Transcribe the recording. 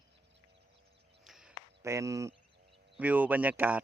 เป็น วิวบรรยากาศ